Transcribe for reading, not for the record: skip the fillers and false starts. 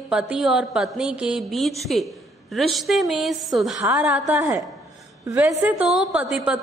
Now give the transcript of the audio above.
पति और पत्नी के बीच के रिश्ते में सुधार आता है। वैसे तो पति पत्नी।